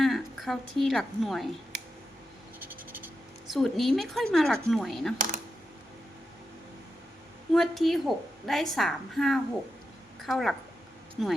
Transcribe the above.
5 เข้าที่หลักหน่วย สูตรนี้ไม่ค่อยมาหลักหน่วยเนาะ งวดที่ 6 ได้ 3 5 6 เข้าหลักหน่วย